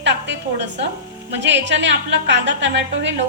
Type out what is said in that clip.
टाकते थोडंसं, म्हणजे याच्याने आपला कांदा टमॅटो हे लवकर.